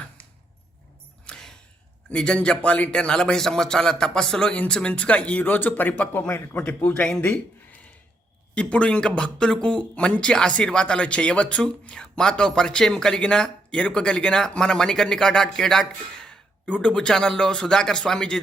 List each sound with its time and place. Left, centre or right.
1.3 s a sound: centre
2.0 s a man's voice: centre
8.5 s speech: centre